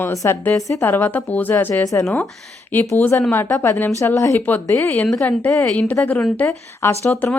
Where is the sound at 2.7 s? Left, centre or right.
Left.